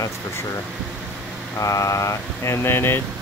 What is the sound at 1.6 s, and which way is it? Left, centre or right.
Speech, left.